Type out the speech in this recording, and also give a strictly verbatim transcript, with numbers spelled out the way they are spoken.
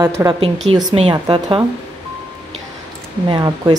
थोड़ा पिंकी उसमें ही आता था। मैं आपको।